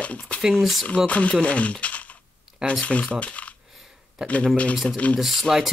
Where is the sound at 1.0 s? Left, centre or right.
Left.